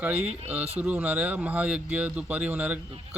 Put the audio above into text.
सकाळी सुरू होणाऱ्या महायज्ञ, दुपारी होणाऱ्या.